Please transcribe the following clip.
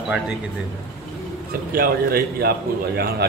Party की then है। Sir, क्या वजह रही कि आपको यहाँ?